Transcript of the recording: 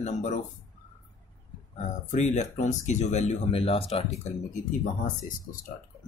Number of free electrons की जो value हमने लास्ट आर्टिकल में की थी वहाँ से इसको स्टार्ट करना।